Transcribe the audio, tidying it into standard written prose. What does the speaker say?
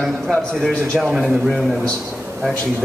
I'm proud to say there's a gentleman in the room that was actually